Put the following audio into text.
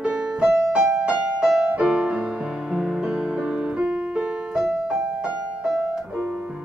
(no speech)